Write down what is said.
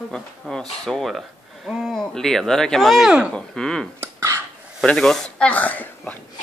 Va? Ja, så ja. Ledare kan man lita på. Mm. Var det inte gott? Va?